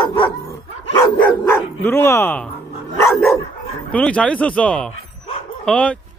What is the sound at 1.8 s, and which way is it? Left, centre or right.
Speech, centre.